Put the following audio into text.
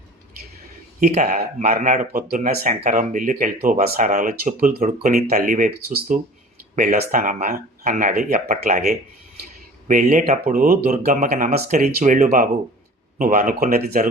ఇక మర్నాడు పొద్దున్న శంకరం మిల్లుకెళ్తూ వసారాలో చెప్పులు తొడుక్కొని తల్లి వైపు చూస్తూ వెళ్ళొస్తానమ్మా అన్నాడు ఎప్పట్లాగే. వెళ్ళేటప్పుడు దుర్గమ్మకి నమస్కరించి వెళ్ళు బాబు, నువ్వు అనుకున్నది.